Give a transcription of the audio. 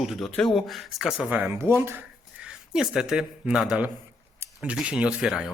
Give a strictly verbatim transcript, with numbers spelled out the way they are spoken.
Do tyłu, skasowałem błąd. Niestety nadal drzwi się nie otwierają.